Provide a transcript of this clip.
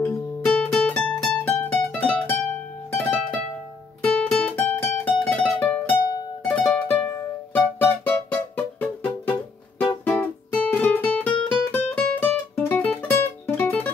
(no speech)